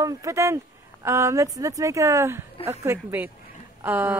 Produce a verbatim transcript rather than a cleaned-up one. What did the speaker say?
Um, pretend. Um, let's let's make a a clickbait. Uh,